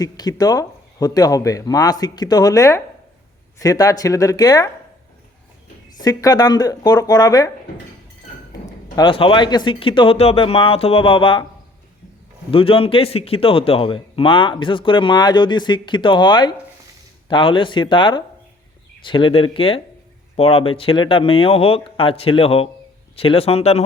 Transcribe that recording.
শিক্ষিত হতে হবে। মা শিক্ষিত হলে সে তার ছেলেদেরকে শিক্ষাদান করাবে। তাহলে সবাইকে শিক্ষিত হতে হবে, মা অথবা বাবা দুজনকেই শিক্ষিত হতে হবে। মা, বিশেষ করে মা যদি শিক্ষিত হয় তাহলে সে তার ছেলেদেরকে পড়াবে। ছেলেটা মেয়েও হোক আর ছেলে হোক, ছেলে সন্তান।